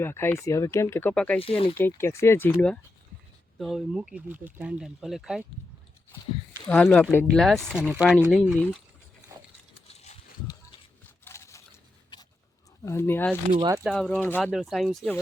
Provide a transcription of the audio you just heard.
ખાય છે હવે, કેમ કે કપા ખાય છે અને ક્યાંક ક્યાંક છે ઝીંડવા, તો હવે મૂકી દીધો ઢાંઢાને, ભલે ખાય. હાલો, આપણે ગ્લાસ અને પાણી લઈ લઈએ. અને આજનું વાતાવરણ વાદળછાયું છે.